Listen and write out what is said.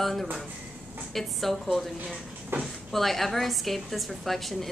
In the room. It's so cold in here. Will I ever escape this reflection?